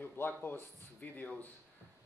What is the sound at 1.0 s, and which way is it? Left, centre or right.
Speech, left.